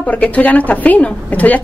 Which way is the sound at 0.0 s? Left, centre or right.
Centre.